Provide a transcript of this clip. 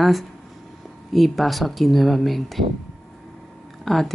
Y paso aquí nuevamente.